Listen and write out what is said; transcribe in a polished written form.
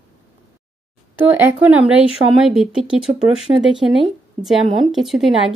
তো এখন আমরা এই সময় ভিত্তিক কিছু প্রশ্ন দেখে নেই। যেমন কিছুদিন আগে।